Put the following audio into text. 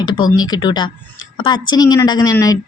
പൊങ്ങി കിട്ടൂട്ടാ. അപ്പോൾ അച്ഛൻ ഇങ്ങനെ ഉണ്ടാക്കുന്നതാണ്.